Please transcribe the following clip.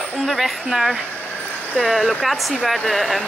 Onderweg naar de locatie waar de